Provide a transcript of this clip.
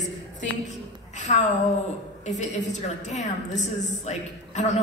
Think how, if it's you're like, damn, this is like, I don't know.